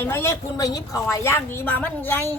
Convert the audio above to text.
แม่ยายคุณไปหยิบเขาให้อย่างดีมามันไง